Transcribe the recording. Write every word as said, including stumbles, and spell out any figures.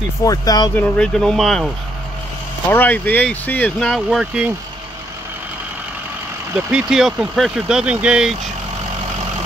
four thousand original miles. All right, the A C is not working. The P T O compressor does engage.